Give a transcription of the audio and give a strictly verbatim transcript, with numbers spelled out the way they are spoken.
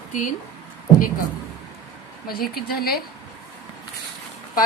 तीन एकक. म्हणजे हे किती झाले?